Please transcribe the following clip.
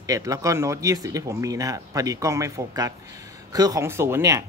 แล้วก็โน้ต20ที่ผมมีนะฮะพอดีกล้องไม่โฟกัส คือของศูนย์เนี่ย